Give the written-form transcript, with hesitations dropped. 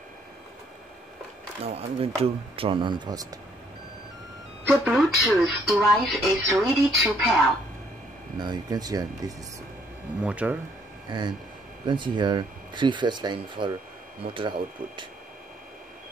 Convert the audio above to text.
Now I'm going to turn on first. The Bluetooth device is ready to pair. Now you can see here this is motor, and you can see here three phase line for motor output.